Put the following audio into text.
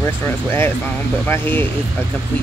Restaurants with hats on, but my head is a complete